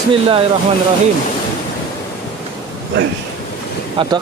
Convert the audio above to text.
Bismillahirrahmanirrahim. Ada.